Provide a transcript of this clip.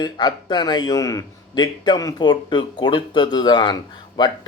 அத்தனையும் திட்டம் போட்டு கொடுத்ததுதான். வட்ட.